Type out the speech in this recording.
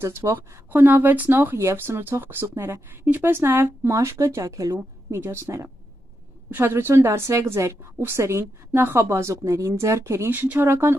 Ծծվող, խոնավեցնող և սնուցող քսուկները, ինչպես նաև մաշկը ճաքելու միջոցները։ Ուշադրություն դարձրեք ձեր ուսերին, նախաբազուկներին, ձեռքերին, շնչառական։